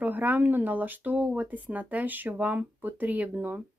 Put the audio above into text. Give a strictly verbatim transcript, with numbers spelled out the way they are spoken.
Програмно налаштовуватись на те, що вам потрібно.